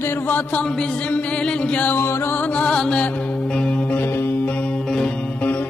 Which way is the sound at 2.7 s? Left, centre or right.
Centre.